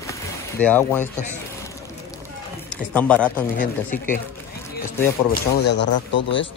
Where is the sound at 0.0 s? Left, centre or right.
Centre.